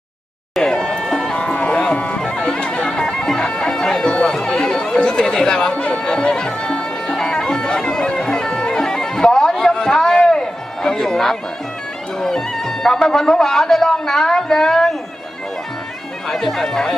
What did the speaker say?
ไม่รู้อ่ะชื่อสีอะไรวะ สอนยมชัย หยิบนับอ่ะ กับแม่ขวัญผวาได้ล่องน้ำแดง เมื่อวาน ขาย700-800